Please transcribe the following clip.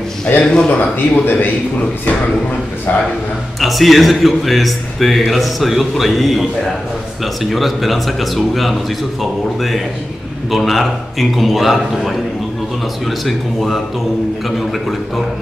Hay algunos donativos de vehículos que hicieron algunos empresarios, ¿verdad? Así es, Sergio. Gracias a Dios por ahí la señora Esperanza Kasuga nos hizo el favor de donar en comodato, vaya, no donaciones, en comodato, un camión recolector.